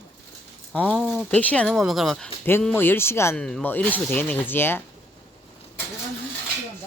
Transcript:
100시간 넘으면 그러면 100 뭐 10시간 뭐 이런 식으로 되겠네, 그지? 120시간.